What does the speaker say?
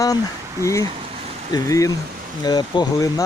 І він поглинає.